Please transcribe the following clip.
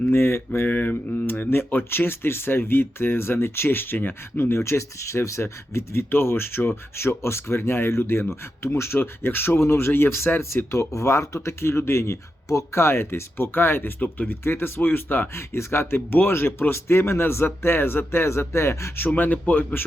Не очистишся від занечищення, ну, не очистишся від того, що оскверняє людину. Тому що якщо воно вже є в серці, то варто такій людині покаятись, покаятись, тобто відкрити свої уста і сказати: "Боже, прости мене за те, за те, за те, що в мене